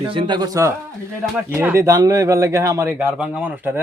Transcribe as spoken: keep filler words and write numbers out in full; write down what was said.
চিন্তা করছ? এডি ধান লই এবার লাগে আমার এই গার ভাঙ্গা মানুষটা।